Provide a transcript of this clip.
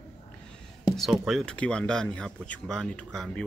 So kwa hiyo tukiwa ndani hapo chumbani tukaambiwa.